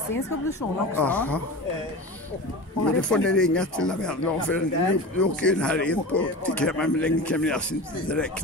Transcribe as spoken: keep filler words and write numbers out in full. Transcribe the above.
Medicinsk obduktion också. Aha. Men det får ni ringa till Lavendla om, för nu, nu åker ju den här in på, till Kreml, men den kremineras inte direkt.